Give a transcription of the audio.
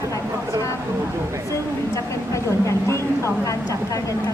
ลัยเพาะช่าง ซึ่งจะเป็นประโยชน์อย่างยิ่งต่อการจัดการเรียนการ